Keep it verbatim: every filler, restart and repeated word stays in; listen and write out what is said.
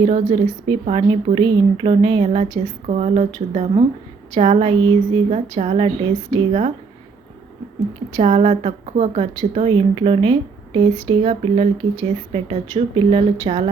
ఈరోజు రెసిపీ పానీపూరి ఇంట్లోనే ఎలా చేసుకోవాలో చూద్దాము. చాలా ఈజీగా, చాలా టేస్టీగా, చాలా తక్కువ ఖర్చుతో ఇంట్లోనే టేస్టీగా పిల్లలకి చేసి పెట్టచ్చు. పిల్లలు చాలా.